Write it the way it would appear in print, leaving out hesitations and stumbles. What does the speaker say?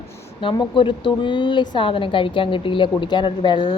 നമുക്കൊരു തുള്ളി സാധനം കഴിക്കാൻ കിട്ടിയില്ല, കുടിക്കാനൊരു വെള്ളം.